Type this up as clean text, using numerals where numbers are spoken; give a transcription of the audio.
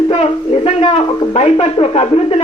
నిజంగా ఒక భయపడుతూ ఒక అభివృద్ధి.